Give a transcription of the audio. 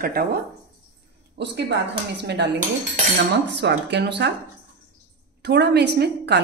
कटा हुआ। उसके बाद हम इसमें डालेंगे नमक स्वाद के अनुसार। थोड़ा मैं इसमें काला